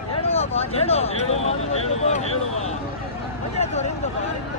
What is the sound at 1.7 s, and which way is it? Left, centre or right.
Speech, centre.